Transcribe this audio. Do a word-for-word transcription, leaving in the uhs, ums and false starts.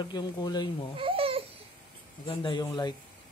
Yung kulay mo, maganda yung light.